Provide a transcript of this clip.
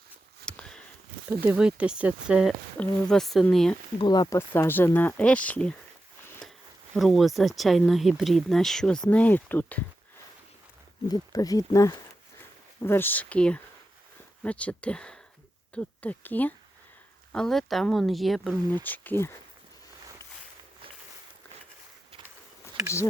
Подивитися, це восени була посаджена Ешлі, роза чайно-гібридна, що з нею тут? Відповідно, вершки. Бачите, тут такі, але там он є брунючки. Вже.